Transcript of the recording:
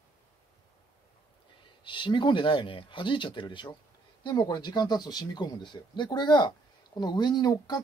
染み込んでないよね。弾いちゃってるでしょ。でもこれ時間経つと染み込むんですよ。で、これがこの上に乗っかっ